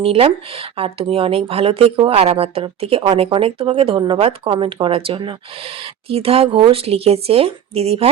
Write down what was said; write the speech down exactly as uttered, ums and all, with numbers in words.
নিলাম। আর তুমি অনেক ভালো থেকো, আর আমার তরফ থেকে অনেক অনেক তোমাকে ধন্যবাদ কমেন্ট করার জন্য। ত্রিধা ঘোষ লিখেছে, দিদিভাই।